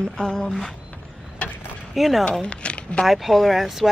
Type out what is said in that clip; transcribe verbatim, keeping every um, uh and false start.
Um, you know, bipolar as well.